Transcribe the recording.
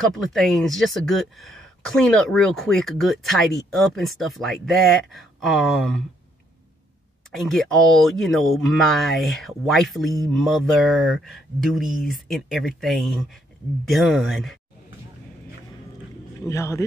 Couple of things, just a good clean up real quick, a good tidy up and stuff like that. And get all, you know, my wifely mother duties and everything done. Y'all, this